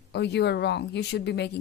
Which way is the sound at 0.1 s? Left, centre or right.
Left.